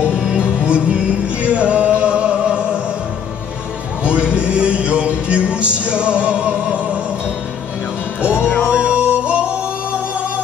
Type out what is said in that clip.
魂影，袂用求声。